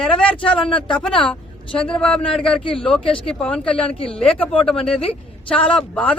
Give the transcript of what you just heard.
నెరవేర్చాలన్న తపన చంద్రబాబు నాయుడు గారికి, లోకేష్ కి, పవన్ కళ్యాణ్ కి లేకపోవడం అనేది చాలా బాధ.